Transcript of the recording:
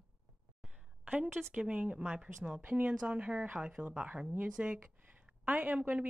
I'm just giving my personal opinions on her, how I feel about her music. I am going to be